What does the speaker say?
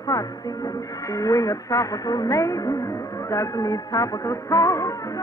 Potsy, wing a tropical maiden, doesn't need topical talk.